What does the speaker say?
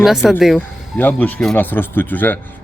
Насадив. Яблучки у нас ростуть вже.